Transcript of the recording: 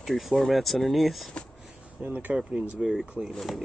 Factory floor mats underneath, and the carpeting is very clean underneath.